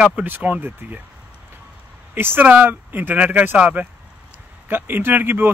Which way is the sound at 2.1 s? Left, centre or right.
Right.